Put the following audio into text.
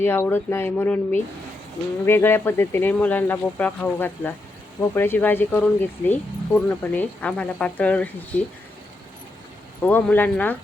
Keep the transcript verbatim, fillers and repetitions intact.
आवडत नाही म्हणून मी वेगळ्या पद्धतीने मुलांना भोपळा खाऊ घातला. भोपळ्याची भाजी करून घेतली पूर्णपणे आम्हाला पातळ रशीची व मुलांना.